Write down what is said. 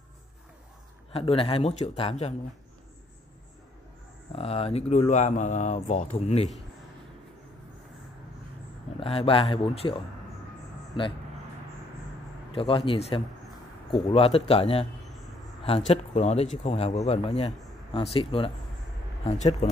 Đôi này 21 triệu 800 đúng không? Những cái đôi loa mà vỏ thùng nỉ đã 23 24 triệu. Này, cho các bác nhìn xem củ loa tất cả nha. Hàng chất của nó đấy chứ không phải hàng vớ vẩn bác nha. Hàng xịn luôn ạ. Hàng chất của nó.